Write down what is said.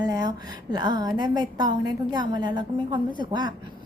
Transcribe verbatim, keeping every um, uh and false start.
แล้วเออได้ใบตองได้ทุกอย่างมาแล้ว เราก็มีความรู้สึกว่า